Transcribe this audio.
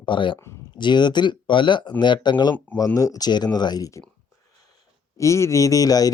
പറയാം. ജീവിതത്തിൽ പല നേട്ടങ്ങളും വന്നു ചേരുന്നതായിരിക്കും. ഈ രീതിയിലായിരിക്കും.